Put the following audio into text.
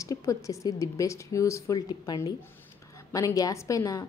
Tip వచ్చేసి the best useful tip అండి. మనం గ్యాస్ పైన